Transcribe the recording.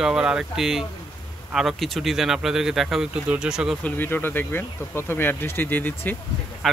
আবার আরও কিছু ডিজাইন আপনাদেরকে দেখাবো, একটু ধৈর্য সহকারে ফুল ভিডিওটা দেখবেন। তো প্রথমে অ্যাড্রেসটি দিয়ে দিচ্ছি। আর